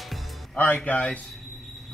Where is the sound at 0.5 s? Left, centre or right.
Left.